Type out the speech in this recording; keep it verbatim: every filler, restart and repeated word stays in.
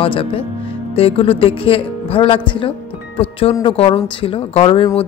যাবে। তো এগুলো দেখে ভালো লাগছিল। প্রচণ্ড গরম ছিল, গরমের মধ্যে।